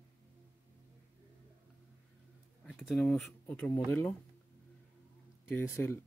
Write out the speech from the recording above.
Aquí tenemos otro modelo que es el